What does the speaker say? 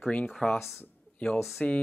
Green cross you'll see.